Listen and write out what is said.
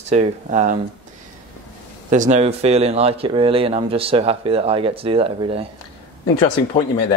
Too. There's no feeling like it really, and I'm just so happy that I get to do that every day. Interesting point you made there.